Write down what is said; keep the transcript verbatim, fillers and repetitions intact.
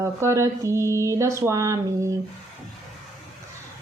करतील स्वामी.